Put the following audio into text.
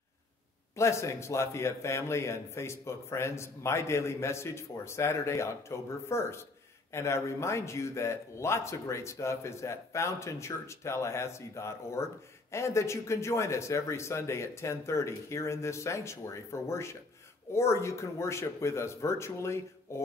Blessings, Lafayette family and Facebook friends. My daily message for Saturday, October 1st. And I remind you that lots of great stuff is at fountainchurchtallahassee.org and that you can join us every Sunday at 10:30 here in this sanctuary for worship. Or you can worship with us virtually or